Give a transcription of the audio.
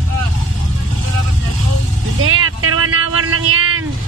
Hindi, after 1 hour lang yan.